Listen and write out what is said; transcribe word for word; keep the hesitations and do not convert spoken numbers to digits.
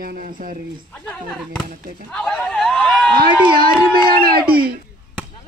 Service, அருமையான அடி, அருமையான அடி.